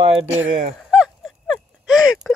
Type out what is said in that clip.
Вайбере.